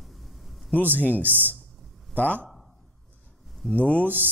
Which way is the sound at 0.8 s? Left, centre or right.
Right.